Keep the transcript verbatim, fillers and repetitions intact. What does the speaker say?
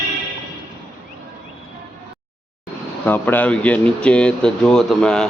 તો આપણે આવી ગયા નીચે. તો જુઓ તમે.